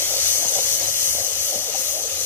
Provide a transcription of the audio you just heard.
(no speech)